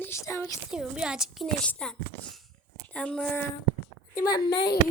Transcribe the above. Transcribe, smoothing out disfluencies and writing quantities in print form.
Güneşlenmek istemiyorum. Birazcık güneşlen. Tamam. Hadi ben.